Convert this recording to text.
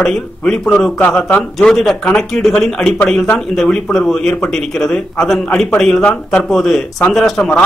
விழிப்புணர்வுக்காகத்தான் ஜோதிட கணக்கீடுகளின் அடிப்படையில் தான் இந்த விழிப்புணர்வு ஏற்பட்டிருக்கிறது. அதன் அடிப்படையில் தான் தற்போது சந்திராஷ்டம.